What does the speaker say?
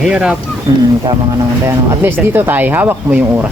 Hirap. Tama nga naman tayo. Ano. At least dito tayo, hawak mo yung oras.